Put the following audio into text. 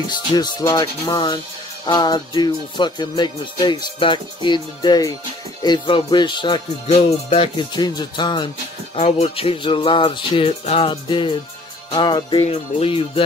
Just like mine. I do fucking make mistakes back in the day. If I wish I could go back and change the time, I would change a lot of shit I did. I damn believe that.